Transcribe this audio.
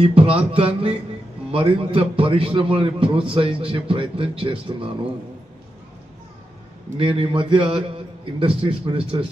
ఈ ప్రాంతాన్ని మరింత పరిశ్రమలని ప్రోత్సహించే ప్రయత్నం చేస్తున్నాను. నేను ఈ మధ్య ఇండస్ట్రీస్ మినిస్టర్.